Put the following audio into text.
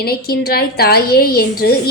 நினைக்கின்றாய் தாயே என்று.